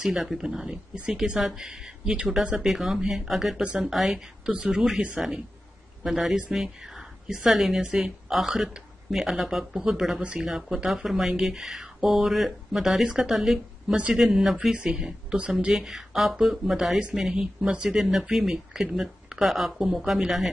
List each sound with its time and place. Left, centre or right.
0.0 s speech: centre
4.5 s speech: centre
6.0 s a woman's voice: centre
13.9 s speech: centre
14.2 s speech: centre